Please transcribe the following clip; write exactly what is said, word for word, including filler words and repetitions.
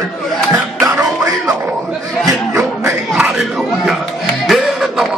Have thine own way, Lord, in your name. Hallelujah. Yeah, Lord.